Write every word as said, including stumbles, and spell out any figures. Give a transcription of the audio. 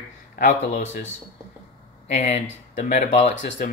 Alkalosis, and the metabolic system.